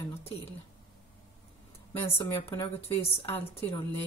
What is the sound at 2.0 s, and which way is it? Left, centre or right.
Speech, left.